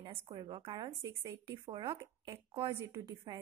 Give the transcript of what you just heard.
কৰিব, কাৰণ 684ক একৰ যিটো ডিফাৰেঞ্চ।